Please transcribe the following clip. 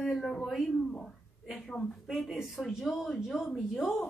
Del egoísmo, es romper eso yo, yo, mi yo.